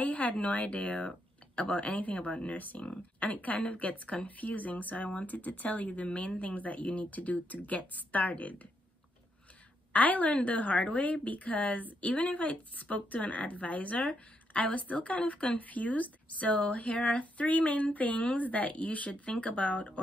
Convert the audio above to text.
I had no idea about anything about nursing, and it kind of gets confusing, so I wanted to tell you the main things that you need to do to get started. I learned the hard way because even if I spoke to an advisor, I was still kind of confused. So here are three main things that you should think about.